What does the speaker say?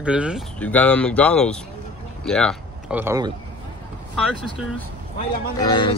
You got a McDonald's. Yeah, I was hungry. Hi, sisters.